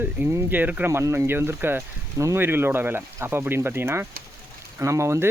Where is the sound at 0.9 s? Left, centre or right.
Right.